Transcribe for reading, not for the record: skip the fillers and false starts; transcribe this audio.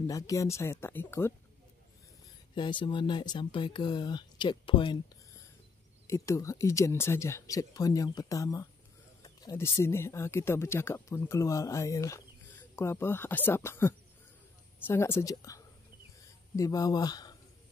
Pendakian saya tak ikut. Saya cuma naik sampai ke checkpoint itu, Ijen saja, checkpoint yang pertama. Di sini kita bercakap pun keluar air, keluar apa? Asap. Sangat sejuk. Di bawah.